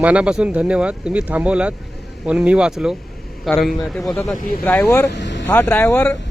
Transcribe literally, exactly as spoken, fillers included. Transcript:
मनापासून धन्यवाद, तुम्ही थांबवलात म्हणून मी वाचलो. कारण ते बोलतात ना की ड्रायव्हर हा ड्रायव्हर.